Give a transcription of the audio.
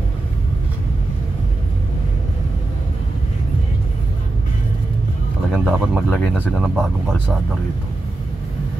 Talagang dapat maglagay na sila ng bagong kalsada rito.